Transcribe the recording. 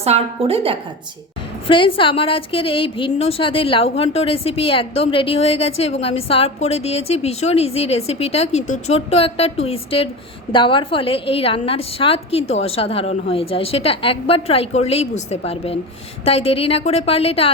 Serve করে দেখাচ্ছি। Friends, আমার আজকের এই ভিন্ন স্বাদের লাউ ঘন্ট রেসিপি একদম রেডি হয়ে গেছে এবং আমি সার্ভ করে দিয়েছি। ভীষণ ইজি রেসিপিটা, কিন্তু ছোট্ট একটা টুইস্টের দেওয়ার ফলে এই রান্নার স্বাদ কিন্তু অসাধারণ হয়ে যায়। সেটা একবার ট্রাই করলেই বুঝতে পারবেন। তাই দেরি না করে পারলে এটা।